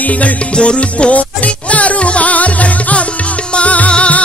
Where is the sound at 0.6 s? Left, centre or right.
Left.